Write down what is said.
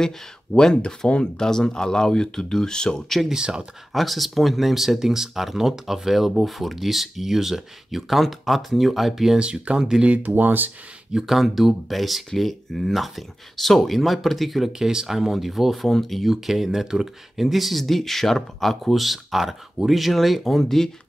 When the phone doesn't allow you to do so. Check this out. Access point name settings are not available for this user. You can't add new IPNs, you can't delete ones, you can't do basically nothing. So in my particular case, I'm on the Vodafone UK network, and this is the Sharp Aquos R, originally on the